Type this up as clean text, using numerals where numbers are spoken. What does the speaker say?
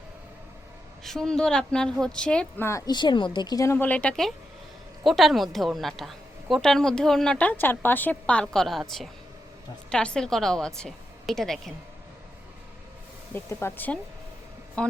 সুন্দর আপনার হচ্ছে ইসের মধ্যে, কি যেন বলে এটাকে, কোটার মধ্যে ওড়নাটা, কোটার মধ্যে ওড়নাটা চারপাশে পার করা আছে, টার্সেল করাও আছে। এটা দেখেন, দেখতে পাচ্ছেন।